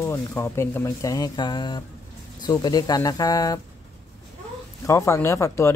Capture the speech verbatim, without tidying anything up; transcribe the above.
นขอเป็นกำลังใจให้ครับ สู้ไปด้วยกันนะครับ ขอฝากเนื้อฝากตัว